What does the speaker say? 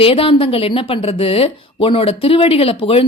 வேதாந்தங்கள் என்ன பண்றது, உன்னோட திருவடிகளை புகழ்ந்து.